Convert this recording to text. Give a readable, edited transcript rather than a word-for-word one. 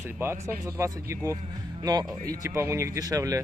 баксов за 20 гигов, но и типа у них дешевле.